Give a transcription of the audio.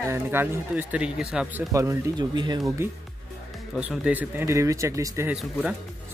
निकालनी है तो इस तरीके के हिसाब से फॉर्मेलिटी जो भी है होगी। तो उसमें देख सकते हैं डिलीवरी चेकलिस्ट है इसमें पूरा।